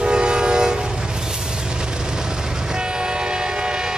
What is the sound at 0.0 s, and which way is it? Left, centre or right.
Train, right.